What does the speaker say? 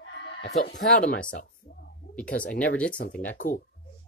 I felt proud of myself because I never did something that cool.